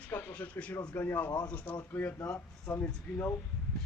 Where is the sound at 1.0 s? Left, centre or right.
Left.